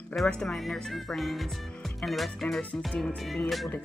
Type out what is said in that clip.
The rest of my nursing friends and the rest of the nursing students and being able to